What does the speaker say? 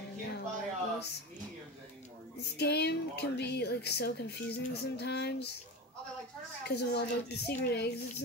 This game can be like so confusing sometimes because of all like the secret exits.